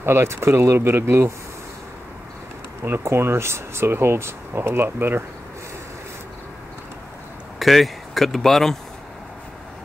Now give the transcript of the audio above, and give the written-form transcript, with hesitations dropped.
I like to put a little bit of glue on the corners so it holds a whole lot better. Okay, cut the bottom.